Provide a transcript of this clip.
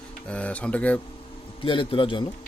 সাউন্ডটাকে clearly তোলার জন্য।